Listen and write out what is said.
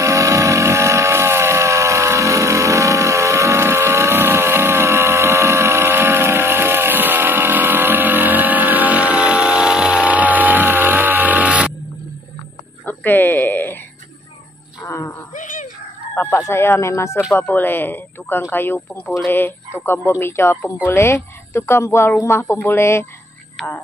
Okey. Bapak saya memang serba boleh. Tukang kayu pun boleh, tukang buat meja pun boleh, tukang buat rumah pun boleh.